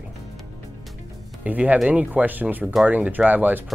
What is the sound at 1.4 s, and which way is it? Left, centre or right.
Speech, right.